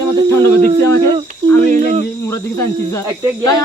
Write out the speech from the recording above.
আমাদের ঠান্ডা করে দেখছি আমাকে, আমি মুরার দিকে জানছি স্যার। তাই।